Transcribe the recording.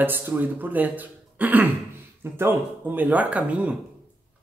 Destruído por dentro. Então, o melhor caminho